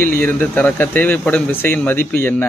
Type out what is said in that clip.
இருந்து திறக்க தேவைப்படும் விசையின் மதிப்பு என்ன?